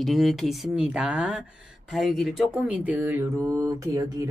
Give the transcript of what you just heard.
이렇게 있습니다. 다육이를 쪼꼬미들 요렇게 여기.